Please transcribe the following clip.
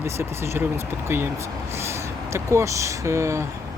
50 тисяч гривень спадкоємцю. Також.